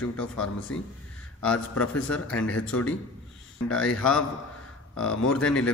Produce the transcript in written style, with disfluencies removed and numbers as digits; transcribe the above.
Institute of Pharmacy as professor and HOD, and I have more than